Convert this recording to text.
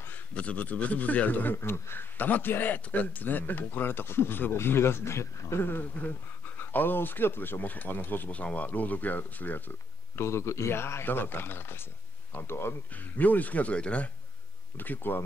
ブツブツブツブツやると、黙ってやれとかってね、怒られたことをそういえば思い出すね。好きだったでしょ、もう細坪さんは朗読やするやつ。朗読、いやー、ダメだった。ダメだったですよ。あと妙に好きなやつがいてね、結構。